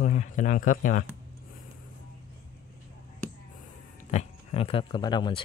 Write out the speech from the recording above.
Cho nó ăn khớp nha bạn. Đây, ăn khớp rồi bắt đầu mình.